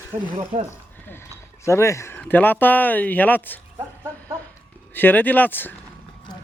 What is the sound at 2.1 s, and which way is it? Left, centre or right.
Speech, left.